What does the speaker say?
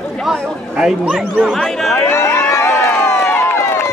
Aiden Hendry.